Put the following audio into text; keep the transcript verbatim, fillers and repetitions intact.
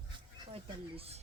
পঁয়তাল্লিশ।